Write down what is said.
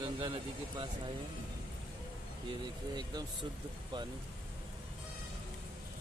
गंगा नदी के पास आए हैं। ये देखिए एकदम शुद्ध पानी।